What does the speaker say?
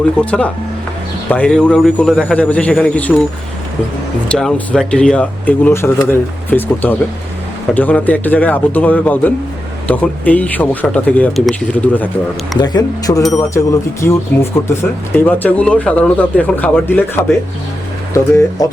করছে না, বাইরে উড়াউড়ি করলে দেখা যাবে যে সেখানে কিছু জার্মস, ব্যাকটেরিয়া এগুলোর সাথে তাদের ফেস করতে হবে। আর যখন আপনি একটা জায়গায় আবদ্ধভাবে পালবেন তখন এই সমস্যাটা থেকে আপনি বেশ কিছুটা দূরে থাকতে পারবেন। দেখেন ছোট ছোট বাচ্চাগুলো কি কিউট মুভ করতেছে। এই বাচ্চাগুলো সাধারণত আপনি এখন খাবার দিলে খাবে, তবে অত